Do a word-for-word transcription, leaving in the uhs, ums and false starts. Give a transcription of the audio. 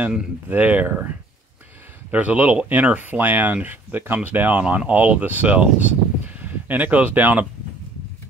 In there. There's a little inner flange that comes down on all of the cells, and it goes down a